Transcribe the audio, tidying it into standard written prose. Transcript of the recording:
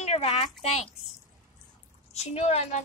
Back, thanks. She knew what I meant.